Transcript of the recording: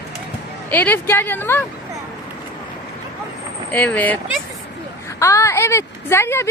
Elif gel yanıma. Evet. Aa evet. Zerya.